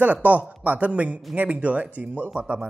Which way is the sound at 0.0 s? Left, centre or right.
Right.